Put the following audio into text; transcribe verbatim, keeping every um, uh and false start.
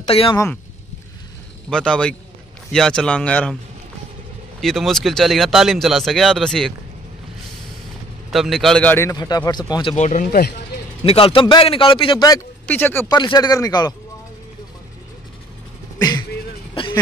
तक हम हम बता भाई या चलाएंगे यार हम, ये तो मुश्किल चलेगी ना, तालीम चला सके यार बस एक। तब निकाल गाड़ी ने फटाफट से पहुंचे बॉर्डर पे। निकाल तुम बैग निकालो, पीछे बैग पीछे पर साइड कर निकालो।